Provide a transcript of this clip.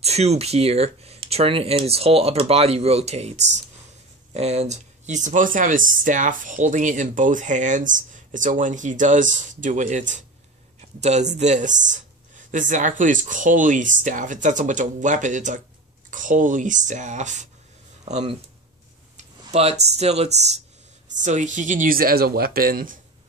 Tube here, turn it, and his whole upper body rotates. And he's supposed to have his staff holding it in both hands, and so when he does do it, it does this. This is actually his Kolhii staff. It's not so much a weapon, it's a Kolhii staff. But still, so he can use it as a weapon.